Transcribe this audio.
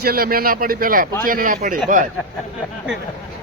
છેલ્લે મેં ના પડી પેલા, પછી એને ના પડી, બસ.